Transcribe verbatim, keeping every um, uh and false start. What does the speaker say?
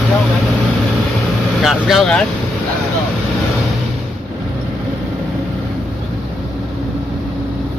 घासगाव घाट.